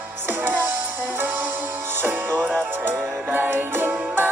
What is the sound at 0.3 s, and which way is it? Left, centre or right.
Music, right.